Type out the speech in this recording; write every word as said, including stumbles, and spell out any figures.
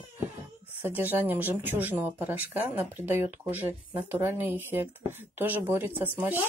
С содержанием жемчужного порошка она придает коже натуральный эффект, тоже борется с морщинами.